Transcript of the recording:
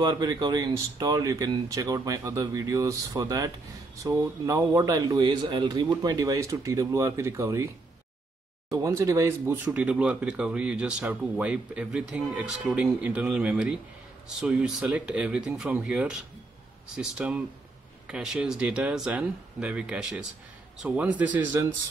TWRP recovery installed. You can check out my other videos for that. So now what I'll do is I'll reboot my device to TWRP recovery. So once your device boots to TWRP recovery, you just have to wipe everything excluding internal memory. So you select everything from here, system, caches, data, and Dalvik caches. So once this is done,